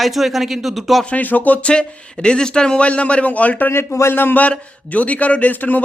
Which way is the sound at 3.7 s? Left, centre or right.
Left.